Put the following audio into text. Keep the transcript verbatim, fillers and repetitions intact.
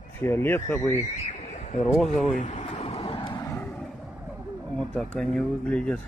Фиолетовый, розовый. Вот так они выглядят.